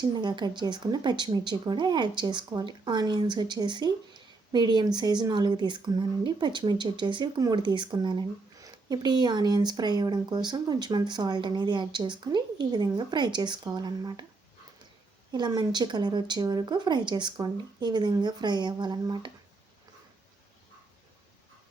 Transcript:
చిన్నగా కట్ చేసుకున్న పచ్చిమిర్చి కూడా యాడ్ చేసుకోవాలి. ఆనియన్స్ వచ్చేసి మీడియం సైజు 4 తీసుకున్నానండి. పచ్చిమిర్చి వచ్చేసి ఒక 3 తీసుకున్నానండి. ఇప్పుడు ఈ ఆనియన్స్ ఫ్రై అవ్వడం కోసం కొంచెం అంత సాల్ట్ అనేది యాడ్ చేసుకుని ఈ విధంగా ఫ్రై చేసుకోవాలన్నమాట. ఇలా మంచి కలర్ వచ్చే వరకు ఫ్రై చేసుకోండి. ఈ విధంగా ఫ్రై అవ్వాలన్నమాట.